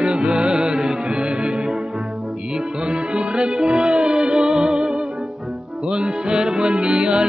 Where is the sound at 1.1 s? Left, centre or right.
Right.